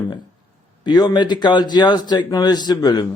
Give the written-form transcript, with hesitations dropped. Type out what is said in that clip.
Biyomedikal Cihaz Teknolojisi Bölümü.